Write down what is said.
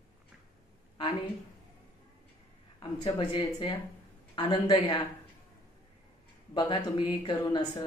आणि आमच्या भजेचे आनंद घ्या. बघा तुम्ही करून असं.